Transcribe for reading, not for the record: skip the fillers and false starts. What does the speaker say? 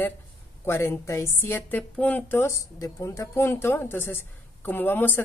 47 puntos de punto a punto. Entonces, como vamos a